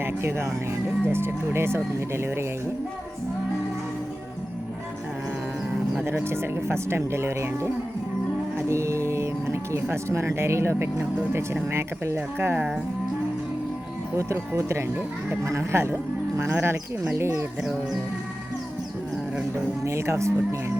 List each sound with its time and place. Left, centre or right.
0.0 s speech: right
6.1 s speech: right
8.7 s speech: right
14.2 s speech: right
19.8 s speech: right